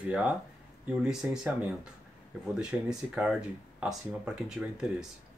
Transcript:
e o licenciamento. Eu vou deixar nesse card acima para quem tiver interesse.